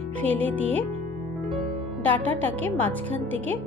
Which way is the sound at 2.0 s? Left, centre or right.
Centre.